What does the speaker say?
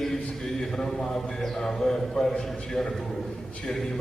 Київської громади, але в першу чергу Чернівецької.